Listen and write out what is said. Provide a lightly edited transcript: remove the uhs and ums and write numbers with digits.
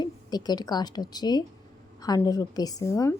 Ticket cost వచ్చి 100 rupees.